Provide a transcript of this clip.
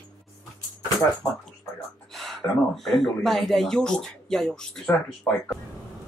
Hyvät matkustajat, tämä on Pendolino. Mä ehdin just ja just. Pysähdyspaikka.